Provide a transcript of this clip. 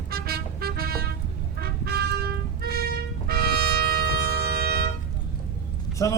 Sono